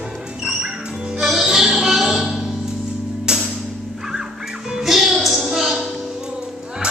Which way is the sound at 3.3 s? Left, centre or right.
Right.